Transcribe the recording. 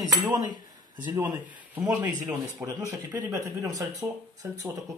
Зеленый, зеленый, то можно и зеленый использовать. Ну что, теперь, ребята, берем сальцо, сальцо такое.